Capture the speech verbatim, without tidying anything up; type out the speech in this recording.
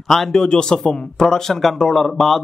ആന്റോ ജോസഫും production controller.